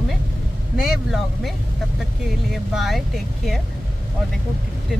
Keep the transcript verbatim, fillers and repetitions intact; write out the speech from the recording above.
में, नए ब्लॉग में। तब तक के लिए bye, take care. और देखो कितने।